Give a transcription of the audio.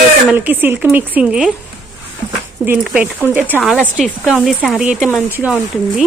అయితే మనకి సిల్క్ మిక్సింగే. దీనికి పెట్టుకుంటే చాలా స్టిఫ్గా ఉంది శారీ అయితే మంచిగా ఉంటుంది.